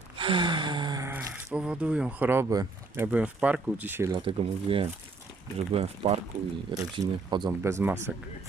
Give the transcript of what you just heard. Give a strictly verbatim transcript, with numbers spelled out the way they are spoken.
Powodują choroby. Ja byłem w parku dzisiaj, dlatego mówiłem, że byłem w parku i rodziny chodzą bez masek.